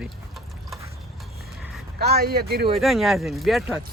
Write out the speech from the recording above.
કા એ કર્યું હોય તો ન્યા જઈને બેઠો જ.